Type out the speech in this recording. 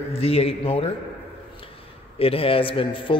V8 motor. It has been fully